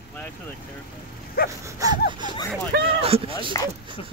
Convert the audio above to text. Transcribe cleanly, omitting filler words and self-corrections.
I'm actually like terrified. Oh my god, what?